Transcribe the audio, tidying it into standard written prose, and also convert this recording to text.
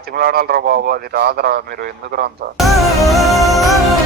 తిమలాడాలరా బాబు, అది రాదురా, మీరు ఎందుకురా అంత.